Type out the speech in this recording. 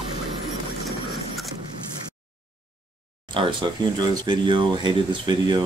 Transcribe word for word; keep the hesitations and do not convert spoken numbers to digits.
Alright, so if you enjoyed this video, hated this video,